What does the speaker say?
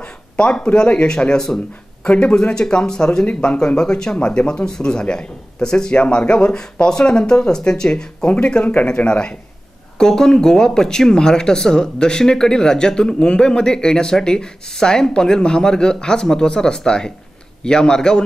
पाठपुराव्याला यश आले असून खड्डे बुजवण्याचे काम सार्वजनिक बांधकाम विभागाच्या माध्यमातून सुरू झाले आहे. तसेच या मार्गावर पावसाळ्यानंतर रस्त्यांचे काँक्रिटीकरण करण्यात येणार आहे. कोकण, गोवा, पश्चिम महाराष्ट्रासह दक्षिणेकडील राज्यातून मुंबईमध्ये येण्यासाठी सायन पनवेल महामार्ग हाच महत्त्वाचा रस्ता आहे. या मार्गावरून.